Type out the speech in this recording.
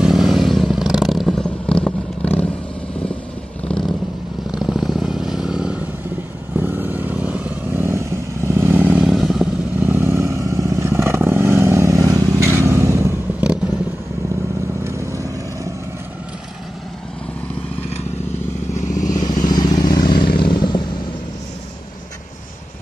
(no speech)